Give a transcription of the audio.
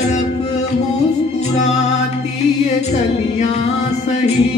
तरफ मुस्कुराती ये कलियां सही।